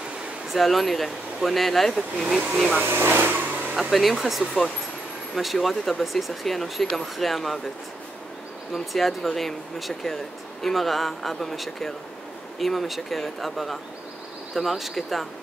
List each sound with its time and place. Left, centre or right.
0.5 s speech: centre
2.2 s speech: centre
2.8 s speech: right
3.9 s speech: centre
8.7 s speech: centre